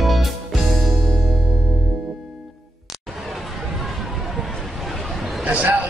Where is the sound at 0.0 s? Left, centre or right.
Centre.